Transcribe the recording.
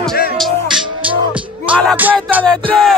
A la cuenta de tres.